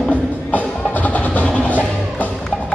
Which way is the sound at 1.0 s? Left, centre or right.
Left.